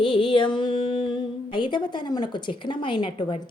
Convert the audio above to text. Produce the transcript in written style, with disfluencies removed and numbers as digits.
ఐదవతనమునకు చిహ్నమైనటువంటి.